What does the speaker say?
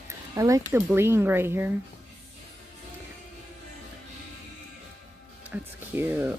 I like the bling right here. That's cute.